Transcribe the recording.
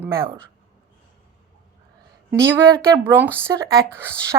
Mayor. New ইয়র্কের ব্রঙ্কসের এক।